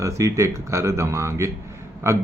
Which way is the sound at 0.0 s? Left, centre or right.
Right.